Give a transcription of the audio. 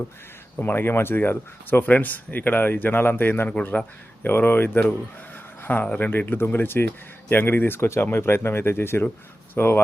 So మనకే మంచిది కాదు. సో ఫ్రెండ్స్, ఇక్కడ ఈ జనాలంతా ఏందనుకుంటారా, ఎవరో ఇద్దరు రెండు ఎడ్లు దొంగిలించి ఈ అంగడికి తీసుకొచ్చి అమ్మే ప్రయత్నం అయితే చేసిరు. సో.